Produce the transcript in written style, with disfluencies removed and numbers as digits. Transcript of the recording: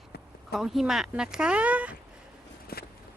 ของหิมะนะคะ